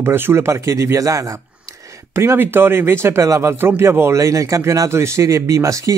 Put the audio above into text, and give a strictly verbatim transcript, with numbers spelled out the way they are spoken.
Sul parquet di Viadana. Prima vittoria invece per la Valtrompia Volley nel campionato di Serie B maschile.